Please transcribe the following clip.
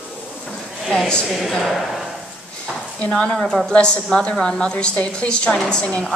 Thanks be to God. In honor of our Blessed Mother on Mother's Day, please join in singing.